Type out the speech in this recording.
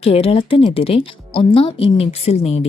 കേരളത്തിനെതിരെ ഒന്നാം ഇന്നിംഗ്സിൽ നേടി.